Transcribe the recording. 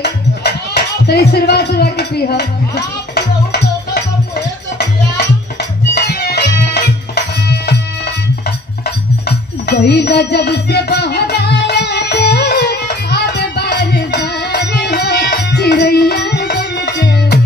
तनी सुरवा सुरवा के पीहा। गईला जब से बहराया तो आवे बार बार हो चिड़ैया बन के।